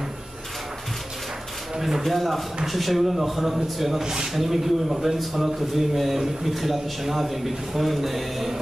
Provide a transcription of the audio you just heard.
בנוגע לך, אני חושב שהיו לנו הכנות מצוינות, השחקנים הגיעו עם הרבה ניצחונות טובים מתחילת השנה ועם ביטחון.